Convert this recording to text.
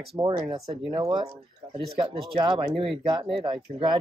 Next morning, I said, you know what? I just got this job. I knew he'd gotten it. I congratulated.